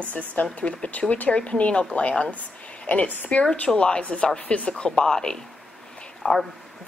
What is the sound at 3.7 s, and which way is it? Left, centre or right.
A woman's voice, left.